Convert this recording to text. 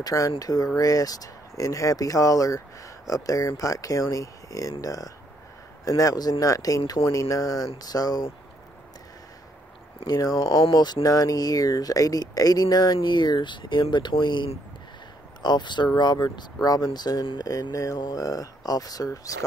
Trying to arrest in Happy Holler up there in Pike County, and that was in 1929. So, you know, almost 90 years, 89 years in between Officer Robinson and now Officer Scott.